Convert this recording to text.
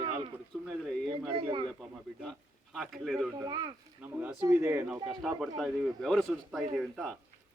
ಹಾಲು ಕೊಡಿ. ಸುಮ್ಮನೆ ಇದ್ರೆ ಏನು అడగలేదు పాప బిడ్డ, ఆకలేదు అంటారు. ನಮಗೆ ಹಸುವಿದೆ, ನಾವು ಕಷ್ಟಪಡ್ತಾ ಇದ್ದೀವಿ, ಬೆವರು ಸುರಿಸ್ತಾ ಇದ್ದೀವಿ ಅಂತ.